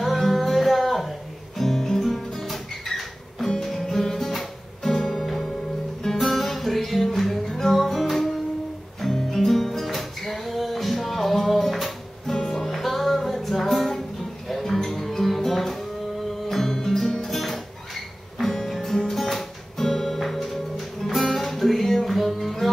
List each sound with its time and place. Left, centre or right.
0.2 s music: centre
3.6 s guitar: centre
6.0 s music: centre
12.4 s music: centre
12.6 s music: centre